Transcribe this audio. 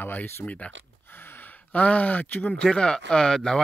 나와 있습니다. 지금 제가 나와